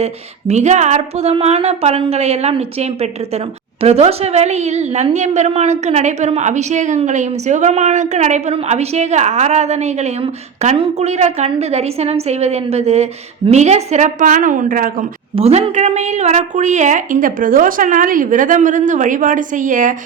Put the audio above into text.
மிக அற்புதமான பலன்களை எல்லாம் நிச்சயம் பெற்றுத்தரும். பிரதோஷ வேளையில் நந்தியம்பெருமானுக்கு நடைபெறும் அபிஷேகங்களையும் சிவபெருமானுக்கு நடைபெறும் அபிஷேக ஆராதனைகளையும் கண்குளிர கண்டு தரிசனம் செய்வது என்பது மிக சிறப்பான ஒன்றாகும். புதன்கிழமையில் வரக்கூடிய இந்த பிரதோஷ நாளில் விரதமிருந்து வழிபாடு செய்ய